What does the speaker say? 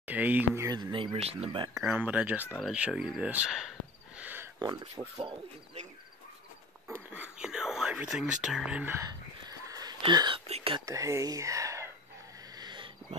Okay, you can hear the neighbors in the background, but I just thought I'd show you this wonderful fall evening. You know, everything's turning. They cut the hay.